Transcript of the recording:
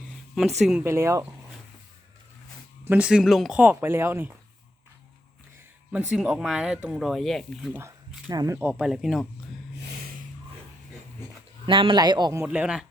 มันซึมไปแล้ว มันซึมลงคอกไปแล้วนี่ มันซึมออกมาแล้วตรงรอยแยกนี่เห็นปะน้ำมันออกไปแล้วพี่น้อง น้ำมันไหลออกหมดแล้วนะ